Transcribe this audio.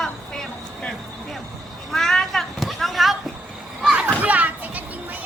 เฟรม มากับรองเท้า เสื้อแต่ก็จริงไหม